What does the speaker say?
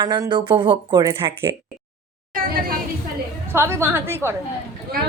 আনন্দ উপভোগ করে থাকে। সবই বাঁহাতেই করে।